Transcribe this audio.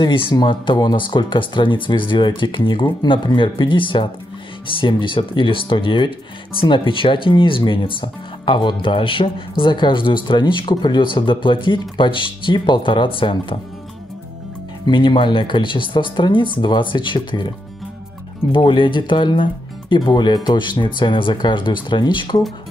Независимо от того, на сколько страниц вы сделаете книгу, например, 50, 70 или 109, цена печати не изменится. А вот дальше за каждую страничку придется доплатить почти 1,5 цента. Минимальное количество страниц 24. Более детально и более точные цены за каждую страничку.